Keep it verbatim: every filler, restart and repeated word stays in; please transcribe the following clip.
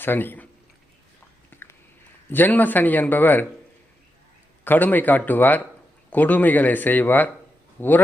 சனி. ஜென்ம சனி என்பவர் கடுமை காட்டுவார், கொடுமைகளை செய்வார். உற.